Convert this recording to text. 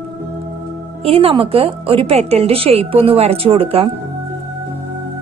ഇനി നമുക്ക് ഒരു പെറ്റലിന്റെ ഷേപ്പ് ഒന്ന് വരച്ചു കൊടുക്കാം.